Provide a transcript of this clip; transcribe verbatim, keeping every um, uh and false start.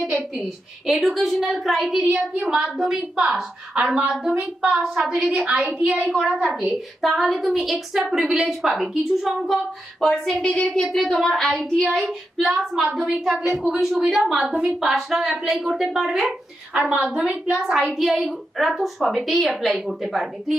তেত্রিশ। Educational criteria কি? মাধ্যমিক পাস। আর মাধ্যমিক পাস সাথে যদি আইটিআই করা থাকে, তাহলে তুমি এক্সট্রা প্রিভিলেজ পাবে। কিছু সংখ্যক পার্সেন্টেজের ক্ষেত্রে তোমার আইটিআই প্লাস মাধ্যমিক থাকলে খুবই সুবিধা। মাধ্যমিক পাসরাও অ্যাপ্লাই করতে পারবে, আর মাধ্যমিক প্লাস আইটিআই রা তো সবেতেই অ্যাপ্লাই করতে পারবে।